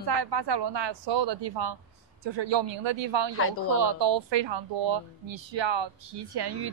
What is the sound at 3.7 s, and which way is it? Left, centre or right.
Speech, right.